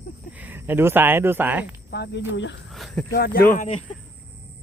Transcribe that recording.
ให้ดูสายให้ดูสาย ปลากินอยู่ยอดยานี่